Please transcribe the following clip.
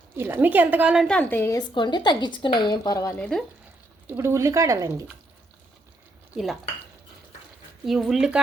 ఇలా మీకు ఎంత కావాలంటే అంత వేసుకోండి, తగ్గించుకున్న ఏం పర్వాలేదు. ఇప్పుడు ఉల్లికాడలండి. ఇలా ఈ ఉల్లికాడ.